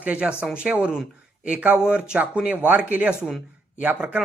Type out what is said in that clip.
असल्याच्या संशयावरून एकावर चाकूने वार केले असून या प्रकरणात.